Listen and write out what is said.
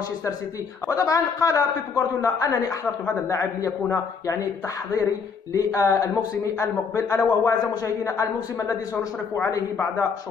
مانشستر سيتي. وطبعا قال بيب غوارديولا أنني أحضرت هذا اللاعب ليكون يعني تحضيري للموسم المقبل، ألا وهو أعزائي المشاهدين الموسم الذي سنشرف عليه بعد.